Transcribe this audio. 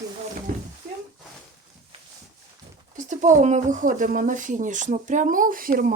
Гарненькі. Поступово ми виходимо на фінішну пряму. Фірма.